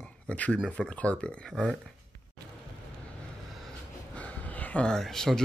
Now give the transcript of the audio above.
a treatment for the carpet. All right. All right, so